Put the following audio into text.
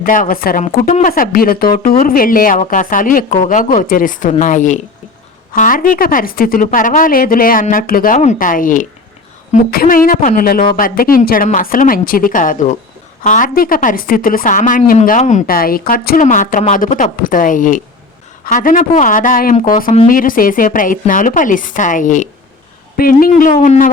అవసరం. కుటుంబ సభ్యులతో టూర్ వెళ్లే అవకాశాలు ఎక్కువగా గోచరిస్తున్నాయి. ఆర్థిక పరిస్థితులు పర్వాలేదులే అన్నట్లుగా ఉంటాయి. ముఖ్యమైన పనులలో బద్దకించడం అసలు మంచిది కాదు. ఆర్థిక పరిస్థితులు సామాన్యంగా ఉంటాయి. ఖర్చులు మాత్రం అదుపు తప్పుతాయి. అదనపు ఆదాయం కోసం మీరు చేసే ప్రయత్నాలు ఫలిస్తాయి. పెండింగ్లో ఉన్న